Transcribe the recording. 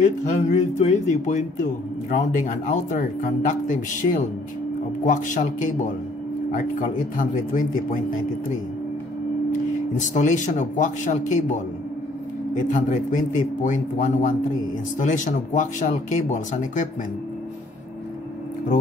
820.2 Grounding an outer conductive shield of coaxial cable, Article 820.93. Installation of coaxial cable, 820.113. Installation of coaxial cables and equipment,